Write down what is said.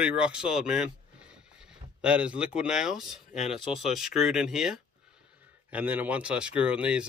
Pretty rock solid, man. That is liquid nails, and it's also screwed in here. And then once I screw in these,